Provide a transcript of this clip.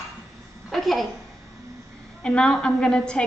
Okay, and now I'm gonna take